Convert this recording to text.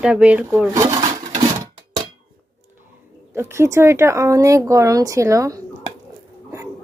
বের করব। তো খিচুড়িটা অনেক গরম ছিল।